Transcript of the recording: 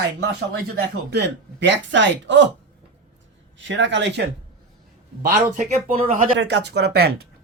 মাশাআল্লাহ, এই যে দেখো ব্যাক সাইড, ও সেরা কালেকশন। 12 থেকে 15 হাজারের কাজ করা প্যান্ট।